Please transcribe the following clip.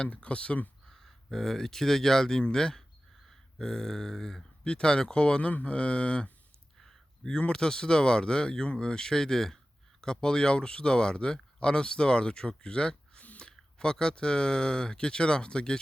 Kasım 2'de geldiğimde bir tane kovanım yumurtası da vardı. Şeydi, kapalı yavrusu da vardı. Anası da vardı, çok güzel. Fakat geçen hafta.